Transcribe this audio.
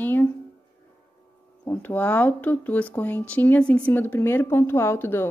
Ponto alto, duas correntinhas em cima do primeiro ponto alto